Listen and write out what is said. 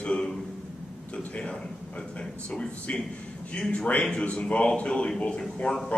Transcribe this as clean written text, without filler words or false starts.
to 10, I think. So we've seen huge ranges in volatility both in corn